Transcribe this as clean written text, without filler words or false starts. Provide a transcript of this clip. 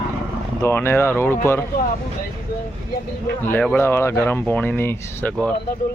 Dhanera road પર લેબડાવાળા ગરમ પાણીની સગવડ.